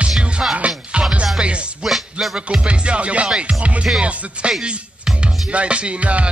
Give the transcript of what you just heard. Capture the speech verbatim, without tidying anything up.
You hot out of space with lyrical bass in your face. Here's the taste. nineteen nine.